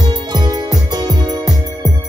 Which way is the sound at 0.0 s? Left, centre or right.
Right.